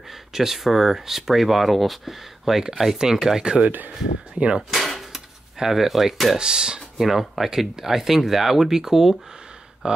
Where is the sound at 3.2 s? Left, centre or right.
Centre.